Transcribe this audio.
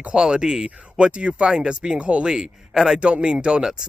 Equality. What do you find as being holy? And I don't mean donuts.